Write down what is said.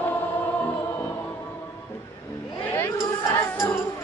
En tus.